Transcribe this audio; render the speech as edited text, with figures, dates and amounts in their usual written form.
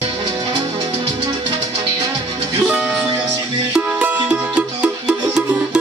Eu sempre fui assim mesmo, vivo na total pureza.